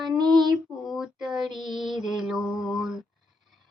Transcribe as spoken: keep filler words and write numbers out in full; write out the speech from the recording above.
પૂતળી રે લોલ.